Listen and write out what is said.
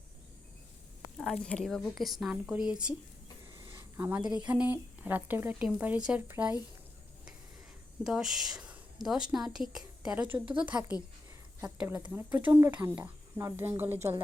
আজ হ্যারিবাবুকে স্নান করিয়েছি। আমাদের এখানে রাত্রেবেলা টেম্পারেচার প্রায় 10 না ঠিক 13-14 তো থাকেই রাত্রেবেলাতে, মানে প্রচণ্ড ঠান্ডা নর্থ বেঙ্গলের জল।